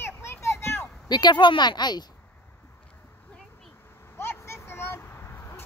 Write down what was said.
Here, plant that now. Be careful, man. Ay. Watch this, Ramon.